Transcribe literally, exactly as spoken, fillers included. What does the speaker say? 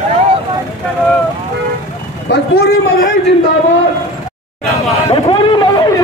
भोजपुरी मगही जिंदाबाद, भोजपुरी मगही।